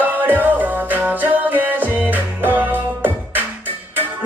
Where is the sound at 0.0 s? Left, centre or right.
Right.